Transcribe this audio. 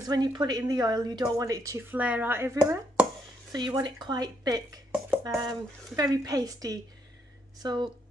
When you put it in the oil, you don't want it to flare out everywhere, so you want it quite thick, very pasty. So.